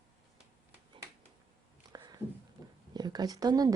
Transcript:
여기까지 떴는데.